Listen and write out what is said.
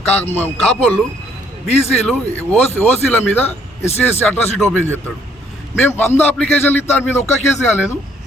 కాపోళ్ళు, బీసీలు, ఓసీల మీద SC ST atrocity open చేస్తాడు. మేము 100 అప్లికేషన్లు ఇస్తాడు మీద ఒక్క కేసు కాలేదు.